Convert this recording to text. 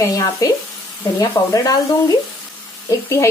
मैं यहाँ पे धनिया पाउडर डाल दूंगी। 1/3।